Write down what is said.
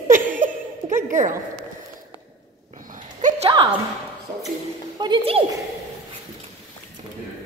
Good girl. Good job. Sophie. What do you think?